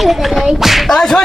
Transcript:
এই শোন।